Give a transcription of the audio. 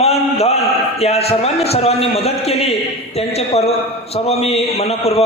मन धन या सर्वांनी सर्वांनी मदत केली, त्यांचे सर्व मी मनपूर्वक.